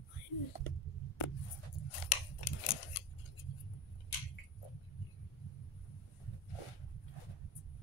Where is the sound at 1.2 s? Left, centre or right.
Left.